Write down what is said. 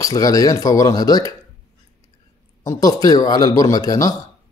الغليان فورا هذاك نطفيو على البرمة تاعنا.